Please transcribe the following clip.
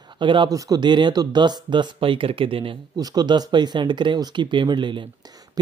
अगर आप उसको दे रहे हैं तो 10-10 पाई करके देने हैं, उसको 10 पाई सेंड करें, उसकी पेमेंट ले लें।